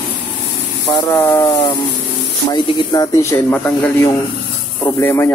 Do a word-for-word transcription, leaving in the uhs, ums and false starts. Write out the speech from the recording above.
Para maidikit natin siya and matanggal yung problema niya.